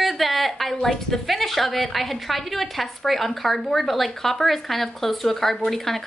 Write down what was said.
That I liked the finish of it. I had tried to do a test spray on cardboard, but like copper is kind of close to a cardboardy kind of